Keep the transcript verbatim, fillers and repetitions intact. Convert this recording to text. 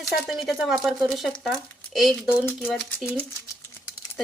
तुम्ही त्याचा वापर करू शकता, एक, दोन किंवा तीन.